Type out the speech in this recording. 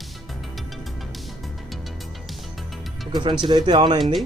Okay friends, ఇదైతే on అయింది.